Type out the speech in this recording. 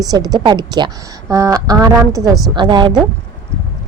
എടുത്ത് പഠിക്കുക. ആറാമത്തെ ദിവസം, അതായത്